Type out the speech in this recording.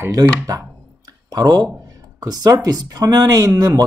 달려있다. 바로 그 surface, 표면에 있는 뭐.